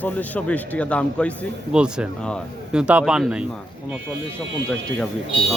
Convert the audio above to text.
4020 টাকা দাম কইছি। বলছেন? হ্যাঁ। কিন্তু তা পান নাই। না, 3950 টাকা বিক্রি।